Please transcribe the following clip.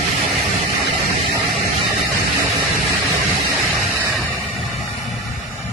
(no speech)